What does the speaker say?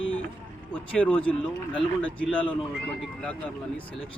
వచ్చే రోజుల్లో నల్గొండ జిల్లాలో ఉన్నటువంటి క్రీడాకారులని సెలెక్షన్.